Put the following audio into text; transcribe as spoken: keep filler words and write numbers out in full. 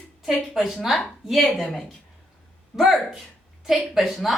Tek başına ye demek. Work tek başına.